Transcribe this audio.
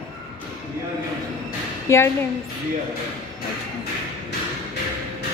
Yar games.